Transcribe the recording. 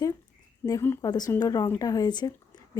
দেখুন কত সুন্দর রঙটা হয়েছে।